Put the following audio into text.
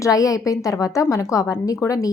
Dry అయిపోయిన తర్వాత మనకు అవన్నీ కూడా.